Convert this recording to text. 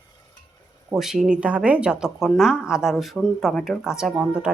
কষিয়ে নিতে হবে যতক্ষণ না আদা রসুন টমেটোর কাঁচা গন্ধটা।